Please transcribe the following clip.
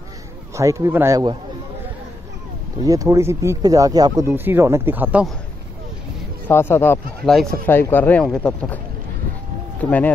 Hike भी बनाया हुआ है। तो ये थोड़ी सी पीक पे जाके आपको दूसरी रौनक दिखाता हूँ। साथ साथ आप लाइक सब्सक्राइब कर रहे होंगे तब तक कि मैंने।